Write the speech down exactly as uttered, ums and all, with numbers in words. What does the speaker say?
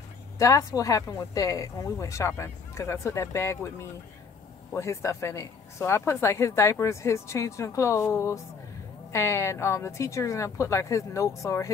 That's what happened with that when we went shopping, because I took that bag with me with his stuff in it. So I put like his diapers, his changing clothes, and um, the teachers, and I put like his notes or his.